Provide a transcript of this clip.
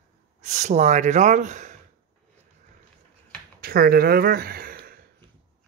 Slide it on, turn it over.